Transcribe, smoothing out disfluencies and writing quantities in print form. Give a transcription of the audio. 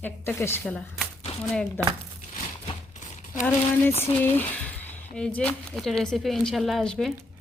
একটা কেশকালা অনেক দাম। আরও এনেছি এই যে, এটা রেসিপি ইনশাল্লাহ আসবে।